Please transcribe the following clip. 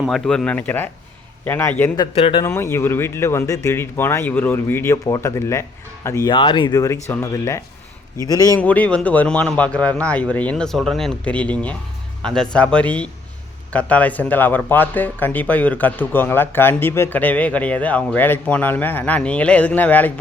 மாட்டுவார்னு நினைக்கிறேன். ஏன்னா எந்த திருடனும் இவர் வீட்டில் வந்து திருடிட்டு போனால் இவர் ஒரு வீடியோ போட்டதில்லை, அது யாரும் இது வரைக்கும் சொன்னதில்லை. இதுலேயும் கூடி வந்து வருமானம் பார்க்குறாருன்னா இவர் என்ன சொல்கிறேன்னு எனக்கு தெரியலிங்க. அந்த சபரி கத்தாழை செந்தில் அவர் பார்த்து கண்டிப்பாக இவர் கற்றுக்குவாங்களா? கண்டிப்பாக கிடையவே கிடையாது. அவங்க வேலைக்கு போனாலுமே அண்ணா நீங்களே எதுக்குண்ணா வேலைக்கு.